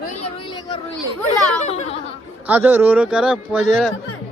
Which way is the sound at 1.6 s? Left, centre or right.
Centre.